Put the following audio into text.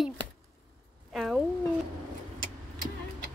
Au.